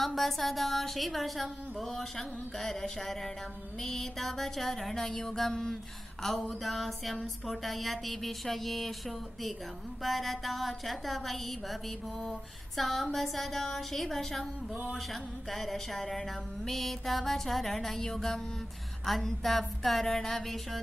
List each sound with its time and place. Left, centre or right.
0.0 s a woman's voice: centre
3.8 s music: centre
6.6 s a woman's voice: centre
10.0 s a woman's voice: centre
15.5 s a woman's voice: centre